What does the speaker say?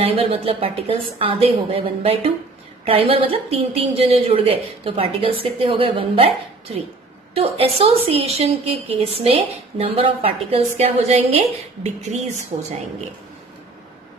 Dimer मतलब particles आधे हो गए, 1/2। ट्राइमर मतलब तीन तीन जने जुड़ गए तो पार्टिकल्स कितने हो गए, 1/3। तो एसोसिएशन के केस में number of particles क्या हो जाएंगे, डिक्रीज हो जाएंगे।